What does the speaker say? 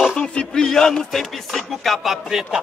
São Cipriano, sempre sigo capa preta.